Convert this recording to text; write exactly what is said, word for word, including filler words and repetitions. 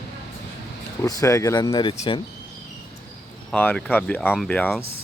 Bursa'ya gelenler için harika bir ambiyans.